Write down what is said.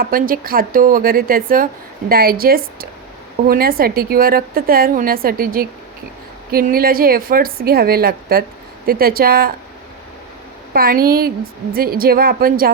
आपण जे खातो वगैरे त्याचं डायजेस्ट होण्यासाठी किंवा रक्त तयार होण्यासाठी जे किडनीला जे एफर्ट्स घ्यावे लागतात, ते त्याच्या पाणी जेव्हा आपण जास्त.